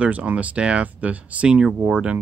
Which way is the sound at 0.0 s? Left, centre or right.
Right.